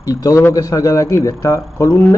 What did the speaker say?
Y todo lo que salga de aquí, de esta columna,